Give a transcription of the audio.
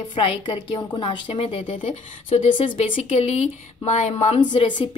Fry करके उनको नाश्ते में देते थे। So this is basically my mum's recipe.